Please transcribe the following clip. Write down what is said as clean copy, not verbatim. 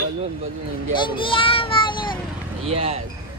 Balloon, balloon, India. India balloon. Yes.